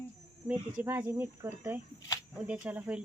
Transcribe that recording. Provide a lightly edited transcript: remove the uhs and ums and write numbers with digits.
मेथीची भाजी नीट करतोय, उद्याच्याला होईल.